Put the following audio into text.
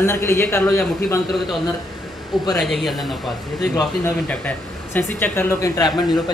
Ulnar के लिए ये कर लो या मुट्ठी बंद करोगे तो अल्नर ऊपर रह जाएगी, ulnar nerve palsy. तो ये grossly nerve intact है। सेंसी चेक कर लो कि इंट्रैपमेंट न्यूरोपैथी।